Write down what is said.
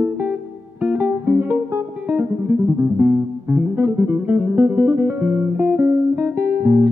(no speech)